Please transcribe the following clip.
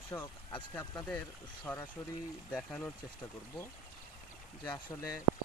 দর্শক, আজকে আপনাদের সরাসরি দেখানোর চেষ্টা করব যে আসলে।